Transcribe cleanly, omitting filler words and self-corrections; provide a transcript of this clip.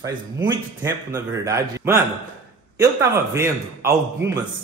Faz muito tempo, na verdade. Mano, eu tava vendo algumas